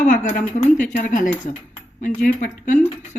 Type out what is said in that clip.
तवा गरम करून त्याच्यावर घालायचं, म्हणजे पटकन.